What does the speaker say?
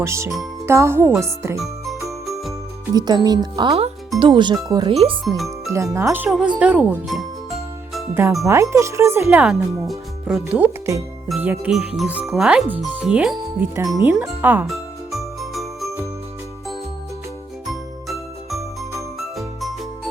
Та гострий. Вітамін А дуже корисний для нашого здоров'я. Давайте ж розглянемо продукти, в яких у складі є вітамін А.